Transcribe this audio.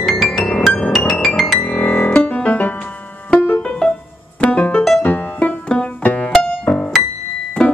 (no speech)